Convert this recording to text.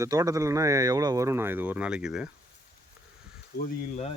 இந்த தோட்டத்துலனா எவ்வளோ வரும்ண்ணா இது ஒரு நாளைக்கு? இது போதிய இல்லை.